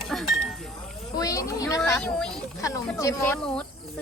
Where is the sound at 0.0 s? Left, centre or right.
Centre.